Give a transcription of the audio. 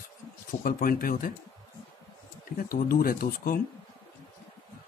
Focal point पे होते हैं, ठीक है। तो वो दूर है तो उसको हम